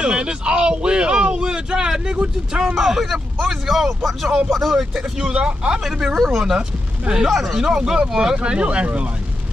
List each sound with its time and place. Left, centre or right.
0.0 s speech: right
2.7 s speech: centre
5.3 s speech: right
6.1 s speech: centre
7.7 s speech: centre
8.4 s speech: right